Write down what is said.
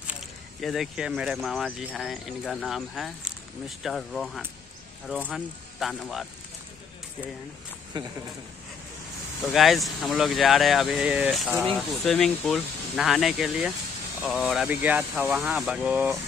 ये देखिए मेरे मामा जी हैं, इनका नाम है मिस्टर रोहन, रोहन तानवार, यही है ना। तो गाइज हम लोग जा रहे हैं अभी स्विमिंग पूल नहाने के लिए, और अभी गया था वहाँ, बट वो।